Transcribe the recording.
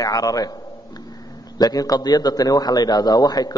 Carareen. Laakiin qadiyadda tani waxaa la yidhaahdaa waxay.